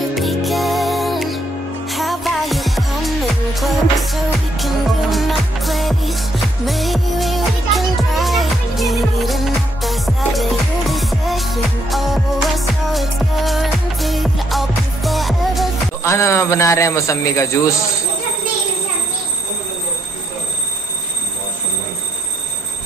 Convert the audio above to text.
तो आना बना रहे हैं मौसमी का जूस।